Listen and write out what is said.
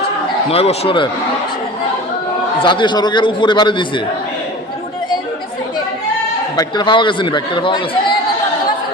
9 বছরের। জাতীয় সড়কের উপরে বাড়ি দিছে। বাইকটা পাওয়া গেছে নি? বাইকটা পাওয়া গেছে।